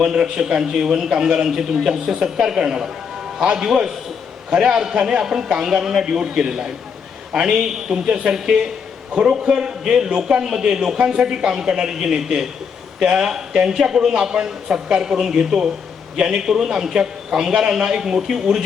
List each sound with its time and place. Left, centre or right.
0.0 s a man's voice: centre